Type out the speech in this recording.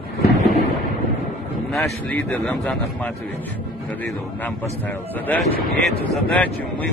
Наш лидер Рамзан Ахматович Кадыров нам поставил задачу, и эту задачу мы